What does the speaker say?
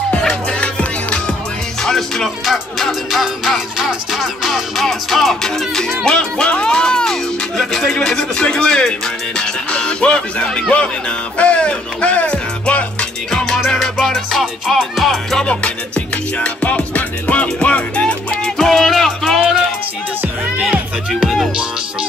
And I'm down for you always. I just, you know, What? Is that the single? Is it the single leg? What? What? Hey, hey, what? Come on, everybody. Come on. What? Throw it up, throw it up. He deserved it. I thought you were the one from.